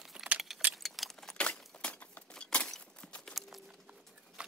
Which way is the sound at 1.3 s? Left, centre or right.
Left.